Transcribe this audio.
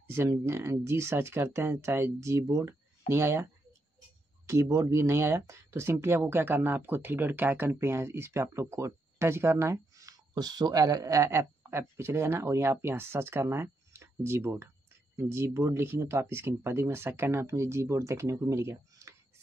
जैसे हम जी सर्च करते हैं, चाहे जी बोर्ड नहीं आया, कीबोर्ड भी नहीं आया, तो सिंपली आपको क्या करना है, आपको थ्री डॉट के आइकन पे यहाँ इस पर आप लोग को टच करना है और show app पे चले जाना और यहाँ आप यहाँ सर्च करना है जी बोर्ड। जी बोर्ड लिखेंगे तो आप स्क्रीन पर देखिए सेकंड आप मुझे जी बोर्ड देखने को मिल गया।